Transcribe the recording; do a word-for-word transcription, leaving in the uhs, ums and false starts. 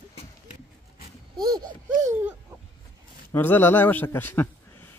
ورځه لالا یې وشکر.